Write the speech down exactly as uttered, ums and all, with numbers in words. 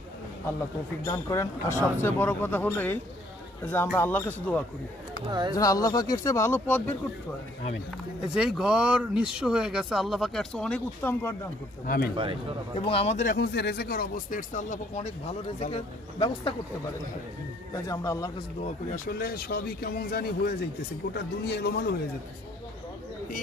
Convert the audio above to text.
আল্লাহ তৌফিক দান করেন। আর সবচেয়ে বড় কথা হলো এই যে আমরা আল্লাহর কাছে দোয়া করি যেন আল্লাহ পাকের চেয়ে ভালো পথ বের করতে পারে। আমিন। যেই ঘর নিঃস্ব হয়ে গেছে, আল্লাহ পাক এর চেয়ে অনেক উত্তম ঘর দান করতে পারে। আমিন। এবং আমাদের এখন যে রেজেকের অবস্থা, এর চেয়ে আল্লাহ পাক অনেক ভালো রেজেকের ব্যবস্থা করতে পারে। তাই যে আমরা আল্লাহর কাছে দোয়া করি। আসলে সবই কেমন জানি হয়ে যাইতেছে, গোটা দুনিয়া এলোমেলো হয়ে যাইতেছে।